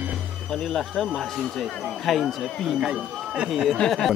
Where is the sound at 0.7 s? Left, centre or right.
Centre.